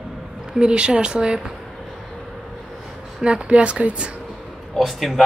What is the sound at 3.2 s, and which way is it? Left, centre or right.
Speech, right.